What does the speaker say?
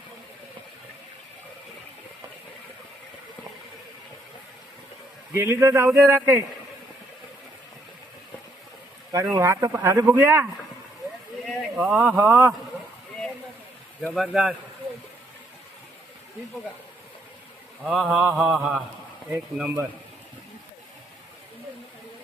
गेली तर जाऊ दे राकेश, कारण वाहत. अरे बघूया. हो, जबरदस्त. हा हा हा हा, एक नंबर.